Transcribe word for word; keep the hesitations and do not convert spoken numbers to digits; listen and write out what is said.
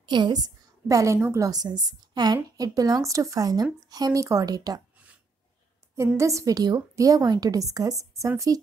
Is Balanoglossus and it belongs to phylum Hemichordata. In this video, we are going to discuss some features.